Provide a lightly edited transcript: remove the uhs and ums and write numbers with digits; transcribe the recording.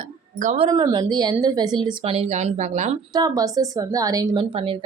Government வந்து எந்த facilities பண்ணியிருக்காங்கன்னு பார்க்கலாம். எக்ஸ்ட்ரா பஸ்ஸஸ் வந்து அரேஞ்ச்மெண்ட் பண்ணியிருக்காங்க.